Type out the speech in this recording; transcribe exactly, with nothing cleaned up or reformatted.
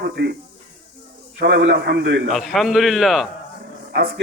সবাই বলে আলহামদুলিল্লাহ। আলহামদুলিল্লাহ। আজকে।